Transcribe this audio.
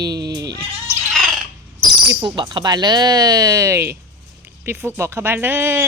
พี่ฟุกบอกเข้าบ้านเลย พี่ฟุกบอกเข้าบ้านเล